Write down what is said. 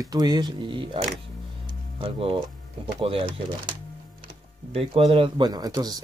Sustituir y algo, un poco de álgebra. B cuadrado, bueno, entonces.